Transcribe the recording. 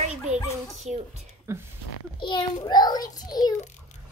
Very big and cute. And really cute.